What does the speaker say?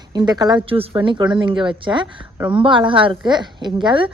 இந்த colour choose பண்ணி கொண்டு வந்து இங்கே வச்சேன். ரொம்ப அழகாக இருக்குது. எங்கேயாவது.